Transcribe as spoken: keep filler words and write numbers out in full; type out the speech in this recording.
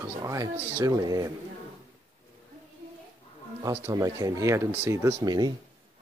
Because I certainly am. Last time I came here, I didn't see this many.